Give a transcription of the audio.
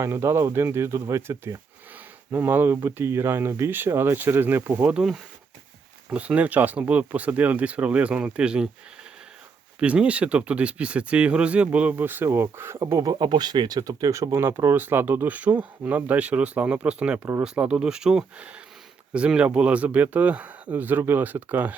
Дала один десь до 20. Ну, мало би бути її реально більше, але через непогоду просто невчасно було б посадили десь приблизно на тиждень пізніше, тобто десь після цієї грози було б все ок. Або швидше. Тобто, якщо б вона проросла до дощу, вона б далі росла. Вона просто не проросла до дощу. Земля була забита, зробилася така.